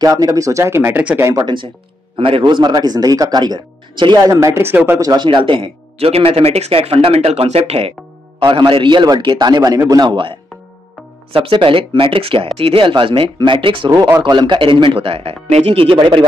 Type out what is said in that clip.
क्या आपने कभी सोचा है कि मैट्रिक्स का क्या इंपॉर्टेंस है हमारे रोजमर्रा की जिंदगी का कारीगर? चलिए आज हम मैट्रिक्स के ऊपर कुछ रोशनी डालते हैं, जो कि मैथमेटिक्स का एक फंडामेंटल कॉन्सेप्ट है और हमारे रियल वर्ल्ड के ताने बाने में बुना हुआ है। सबसे पहले मैट्रिक्स क्या है? सीधे अल्फाज में मैट्रिक्स रो और कॉलम का अरेंजमेंट होता है। इमेजिन कीजिए बड़े परिवार।